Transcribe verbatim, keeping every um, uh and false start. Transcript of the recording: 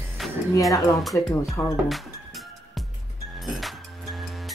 Yeah, that long clipping was horrible.